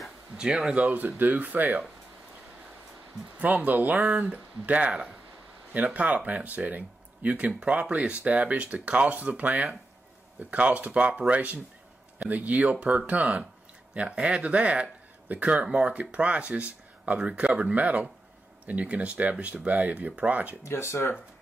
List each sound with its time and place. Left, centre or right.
0.4 s speech: centre
0.7 s speech: right
3.3 s speech: right
20.6 s speech: left